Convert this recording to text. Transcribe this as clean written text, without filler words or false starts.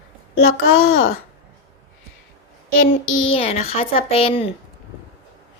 แล้วก็ NE เนี่ยนะคะจะเป็น